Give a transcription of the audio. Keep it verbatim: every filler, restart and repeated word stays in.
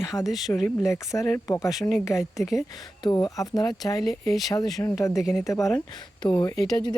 হাদিস শরীফ লেকচারের প্রকাশনিক গাইড থেকে। তো আপনারা চাইলে এই সাজেশনটা দেখে নিতে পারেন। তো এটা যদি।